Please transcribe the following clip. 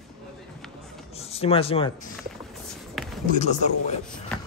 Снимай, снимай. Быдло здоровое.